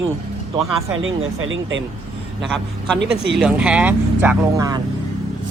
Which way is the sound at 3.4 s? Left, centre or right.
Centre.